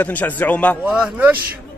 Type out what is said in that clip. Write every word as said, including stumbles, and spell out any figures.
نش عزي عمر. واه نش.